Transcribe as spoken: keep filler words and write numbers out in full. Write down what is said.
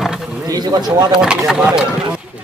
तीस को छुआ दो, तीस को।